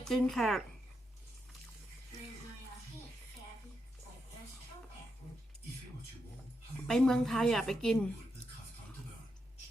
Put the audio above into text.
กินแขก ไปเมืองไทยอ่ะไปกิน